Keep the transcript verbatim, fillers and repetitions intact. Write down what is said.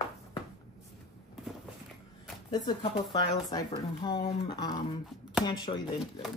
This is a couple of files I bring home. Um, can't show you the